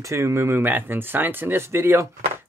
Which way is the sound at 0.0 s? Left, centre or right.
Right.